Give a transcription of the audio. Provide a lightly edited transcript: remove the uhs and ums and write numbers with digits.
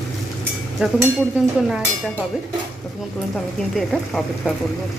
যতক্ষণ পর্যন্ত না এটা হবে ততক্ষণ পর্যন্ত আমি কিন্তু এটা অপেক্ষা করব।